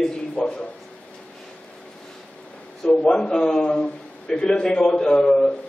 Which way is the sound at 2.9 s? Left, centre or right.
Centre.